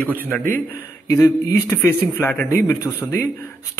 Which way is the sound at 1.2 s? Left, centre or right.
Left.